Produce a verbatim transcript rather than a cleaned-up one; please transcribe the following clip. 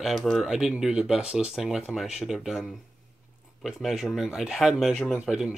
Ever. I didn't do the best listing with them. I should have done with measurement. I'd had measurements, but I didn't.